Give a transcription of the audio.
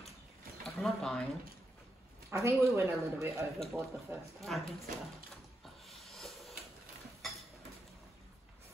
I'm not dying. I think we went a little bit overboard the first time. I think so.